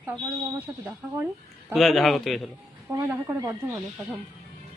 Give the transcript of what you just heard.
তারপরে ও আমার সাথে দেখা করে। কোথায় দেখা করতে গেছিল? ও আমার দেখা করে বর্ধমানে প্রথম।